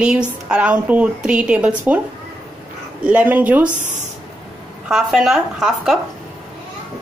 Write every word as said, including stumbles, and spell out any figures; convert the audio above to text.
Leaves around two three tablespoon, lemon juice half an hour, half cup.